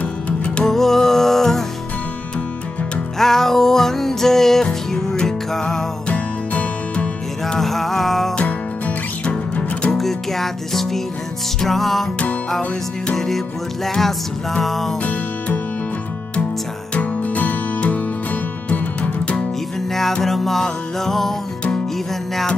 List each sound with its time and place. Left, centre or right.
0.0 s music: left
0.7 s music: centre
3.2 s music: centre
6.0 s music: left
7.4 s music: centre
9.2 s music: left
9.9 s music: centre
13.1 s music: centre
15.0 s music: left
16.9 s music: left
19.9 s music: centre